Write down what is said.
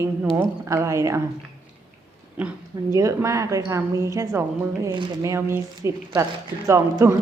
หนูอะไรเนี่ย มันเยอะมากเลยค่ะ มีแค่สองมื้อเอง แต่แมวมี10สัตว์12ตัว